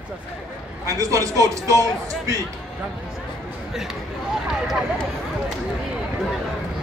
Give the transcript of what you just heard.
And this one is called Stones Speak.